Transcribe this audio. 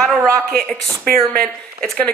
Bottle rocket experiment. It's gonna